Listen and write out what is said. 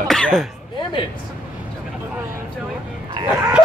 Damn it!